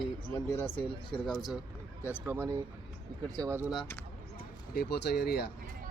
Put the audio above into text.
मंदिर असेल शिरगावचं, त्याचप्रमाणे इकडच्या बाजूला डेपोचा एरिया.